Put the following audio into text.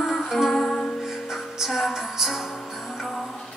붙잡은 손으로.